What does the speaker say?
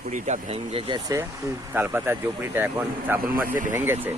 ঝুপড়িটা ভেঙে গেছে, তালপাতার ঝুপড়িটা এখন শ্রাবণ মাসে ভেঙেছে।